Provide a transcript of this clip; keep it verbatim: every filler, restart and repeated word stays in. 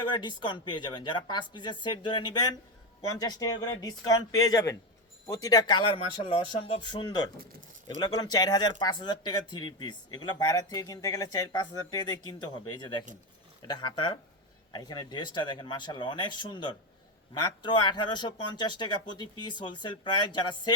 করে ডিসকাউন্ট পেয়ে যাবেন। যারা পাঁচ পিসের সেট ধরে নেবেন, পঞ্চাশ টাকা করে ডিসকাউন্ট পেয়ে যাবেন। প্রতিটা কালার মাশাআল্লাহ অসম্ভব সুন্দর। এগুলো করলাম চার হাজার পাঁচ হাজার টাকা থ্রি পিস। এগুলো বাইরে থেকে কিনতে গেলে চার পাঁচ হাজার টাকা দিয়ে কিনতে হবে। এই যে দেখেন, এটা হাতার, আর এখানে ড্রেসটা দেখেন মাশাআল্লাহ অনেক সুন্দর। মাত্র আঠারোশো পঞ্চাশ টাকা প্রতি piece wholesale price. যারা সেট।